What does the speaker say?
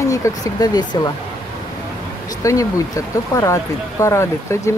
Как всегда, весело. Что-нибудь, то парады, то.